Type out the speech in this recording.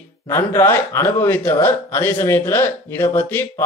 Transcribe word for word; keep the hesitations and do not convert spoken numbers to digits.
நன்றாய் அனுபவித்தவர். அதே சமயத்துல இதை பத்தி.